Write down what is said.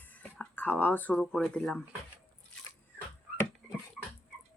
আর খাওয়াও শুরু করে দিলাম।